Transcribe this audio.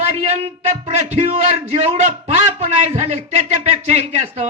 पर्यंत पृथ्वीवर जेवढं पाप नाही झाले त्याच्यापेक्षाही जास्त.